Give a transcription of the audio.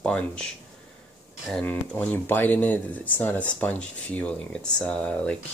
Sponge. And when you bite in it, it's not a spongy feeling. It's like